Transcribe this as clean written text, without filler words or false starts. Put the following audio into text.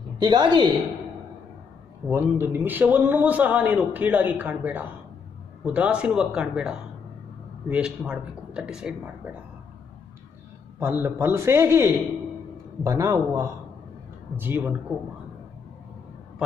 ಹೀಗಾಗಿ ಒಂದು ನಿಮಿಷವನ್ನೂ ಸಹ ನೀನು ಕೀಳಾಗಿ ಕಾಣಬೇಡ, ಉದಾಸೀನವಾಗಿ ಕಾಣಬೇಡ, ವೇಸ್ಟ್ ಮಾಡಬೇಕು ಅಂತ ಡಿಸೈಡ್ ಮಾಡಬೇಡ. पल पल से ही बना हुआ जीवन को मानो.